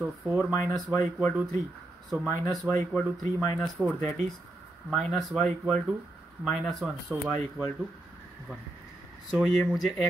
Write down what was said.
So 4 minus y equal to 3, so minus y equal to 3 minus 4, that is minus y equal to minus 1, so y equal to 1. So ये मुझे।